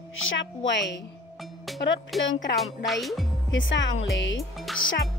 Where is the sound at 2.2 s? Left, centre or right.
Left.